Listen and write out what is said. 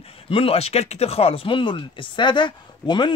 منه اشكال كتير خالص، منه السادة ومنه.